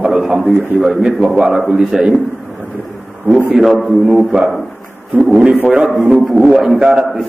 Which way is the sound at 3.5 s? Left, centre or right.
Centre.